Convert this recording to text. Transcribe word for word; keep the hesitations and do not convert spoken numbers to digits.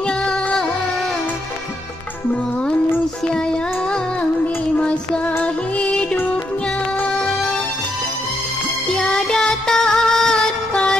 Manusia yang di masa hidupnya tiada taat.